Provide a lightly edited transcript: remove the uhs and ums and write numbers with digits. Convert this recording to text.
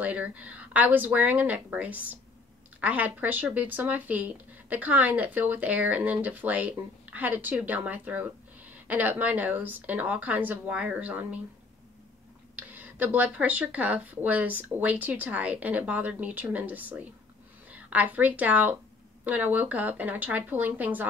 Later, I was wearing a neck brace. I had pressure boots on my feet, the kind that fill with air and then deflate, and I had a tube down my throat and up my nose and all kinds of wires on me. The blood pressure cuff was way too tight and it bothered me tremendously. I freaked out when I woke up and I tried pulling things off.